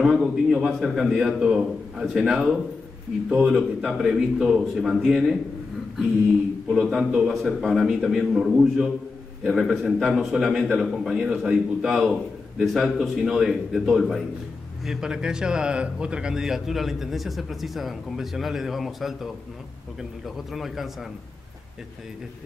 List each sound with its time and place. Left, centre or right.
0.0 s a man's voice: centre
6.7 s a man's voice: centre
14.9 s a man's voice: centre